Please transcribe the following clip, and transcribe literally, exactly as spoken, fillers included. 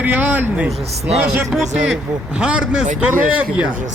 Матеріальний, Боже, слава може Тебе за бути руку гарне здоров'я. поддержки, Боже.